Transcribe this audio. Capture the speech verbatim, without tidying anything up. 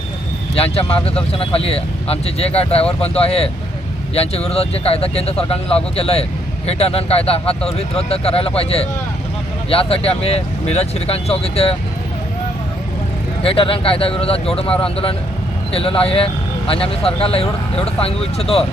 यांच्या मार्गदर्शनाखाली आमचे जे काय ड्रायव्हर बंधू आहे, यांच्या विरोधात जे कायदा केंद्र सरकारने लागू केला आहे, hit and run कायदा, हा त्वरित रद्द करायला पाहिजे. यासाठी आम्ही मिरज श्रीकांत चौक येथे hit and run कायद्याविरोधात जोडमारो आंदोलन केलेलं आहे आणि आम्ही सरकारला एवढं एवढं सांगू इच्छितो.